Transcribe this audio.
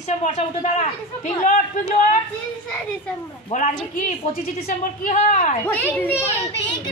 December. সব উঠে দাঁড়া। পিগলট পিগলট বল, আজকে কি 25শে ডিসেম্বর কি হয়?